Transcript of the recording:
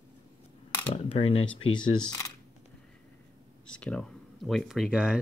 But very nice pieces. Just gonna wait for you guys.